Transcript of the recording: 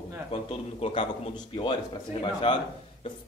Quando todo mundo colocava como um dos piores para ser rebaixado.